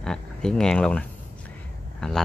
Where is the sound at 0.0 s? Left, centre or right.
Centre.